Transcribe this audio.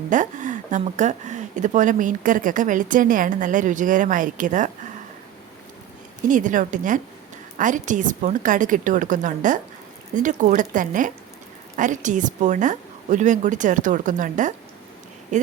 നമുക്ക് ഇതുപോലെ മീൻകറിക്കൊക്കെ വെളിച്ചെണ്ണയാണ് നല്ല രുചികരമായിരിക്കുന്നത്. ഇനി ഇതിലോട്ട് ഞാൻ 1/2 ടീസ്പൂൺ കടുക് ഇട്ട് കൊടുക്കുന്നുണ്ട്. ഇതിന്റെ കൂടെ തന്നെ 1/2 ടീസ്പൂണ് ഉലുവയും കൂടി ചേർത്ത് കൊടുക്കുന്നുണ്ട്.